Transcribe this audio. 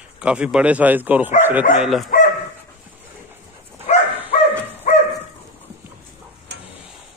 काफ़ी बड़े साइज़ का और ख़ूबसूरत मेल है।